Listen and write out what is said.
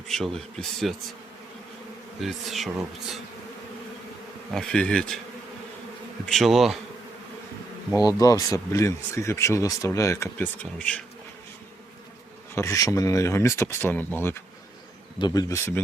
Пчоли, піздець. Дивіться, що робиться. Офигеть. І пчела молода вся, блін, скільки пчоли оставляє, капець, короче. Хорошо, що ми не на його місто поставили, ми могли б добити би собі.